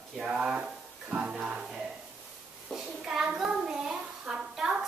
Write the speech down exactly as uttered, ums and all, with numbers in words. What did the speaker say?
क्या खाना है? शिकागो में हॉट डॉग।